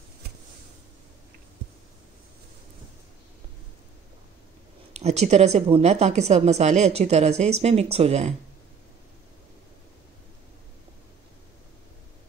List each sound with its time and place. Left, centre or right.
4.9 s a woman's voice: right